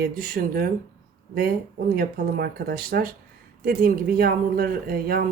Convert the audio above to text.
Düşündüm ve onu yapalım arkadaşlar. Dediğim gibi yağmur.